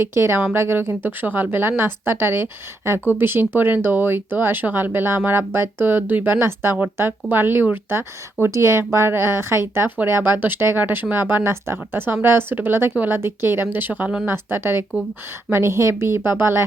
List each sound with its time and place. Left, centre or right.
0.0 s a woman's voice: right
6.4 s a woman's voice: right